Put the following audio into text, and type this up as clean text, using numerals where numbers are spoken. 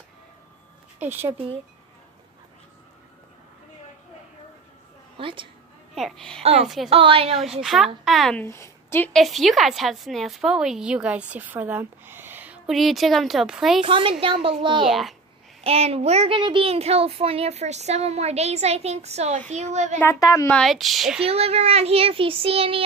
It should be. What? Here. Oh, I know what you said. If you guys had snails, what would you guys do for them? Would you take them to a place? Comment down below. Yeah. And we're going to be in California for 7 more days, I think. So if you live in... Not that much. If you live around here, if you see any